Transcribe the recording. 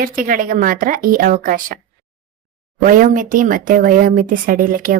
ಅಭ್ಯರ್ಥಿಗಳಿಗೆ ಮಾತ್ರ ಈ ಅವಕಾಶ. ವಯೋಮಿತಿ ಮತ್ತೆ ವಯೋಮಿತಿ ಸಡಿಲಿಕೆ.